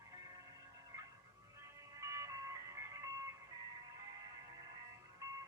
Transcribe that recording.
(no speech)